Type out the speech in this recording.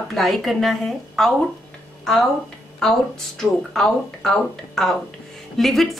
Apply करना है, out out out stroke, out out out, leave it.